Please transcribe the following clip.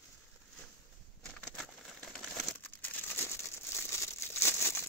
(no speech)